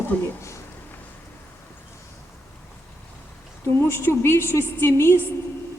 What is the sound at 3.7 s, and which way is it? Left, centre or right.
A woman's voice, left.